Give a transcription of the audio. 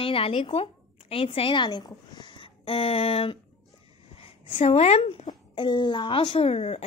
عيد عليكم، عيد سعيد عليكم. ثواب العشر.